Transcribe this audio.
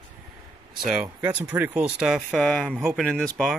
So, got some pretty cool stuff. I'm hoping in this box.